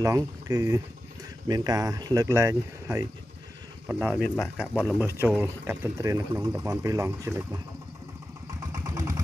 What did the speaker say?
ឡង់គឺមានការលើកលែងហើយបណ្ដោយមានបាក់ការបទល្មើសចូលកាប់ទន្ទ្រាននៅក្នុងតំបន់ព្រៃឡង់ជានិច្ចបាទ។